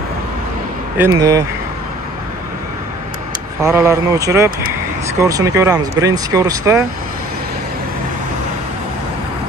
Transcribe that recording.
Endi faralarni o'chirib, скорость ini ko'ramiz. Birinchi скорость da.